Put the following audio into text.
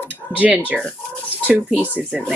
Ginger. Two pieces in there.